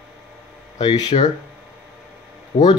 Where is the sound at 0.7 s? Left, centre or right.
Left.